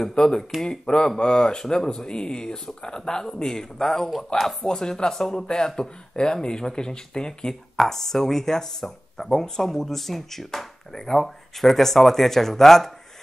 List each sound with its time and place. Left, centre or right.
0.0 s speech: centre
7.7 s speech: centre